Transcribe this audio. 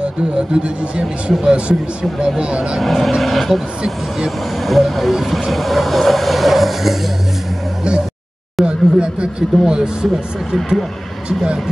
De 2 dixièmes et sur celui-ci on va avoir la réponse à l'instant de 7 dixièmes. Voilà, et effectivement, la nouvelle attaque dans ce cinquième tour. Qui